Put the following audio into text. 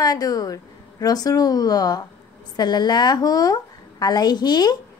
মুহাম্মাদুর রাসূলুল্লাহ সাল্লাল্লাহু আলাইহি।